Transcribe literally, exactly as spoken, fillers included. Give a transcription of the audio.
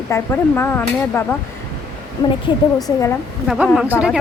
তারপরে মা, আমি আর বাবা মানে খেতে বসে গেলাম। বাবা, মাংসটা।